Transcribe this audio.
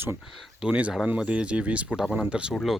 दोन्ही झाडांमध्ये जे 20 फूट आपण अंतर सोडलं होतं.